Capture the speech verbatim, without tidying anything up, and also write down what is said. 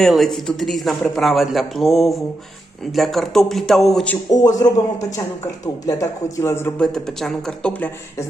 Тут різна приправа для плову, для картоплі та овочів. О, зробимо печену картоплю. Я так хотіла зробити печену картоплю. Я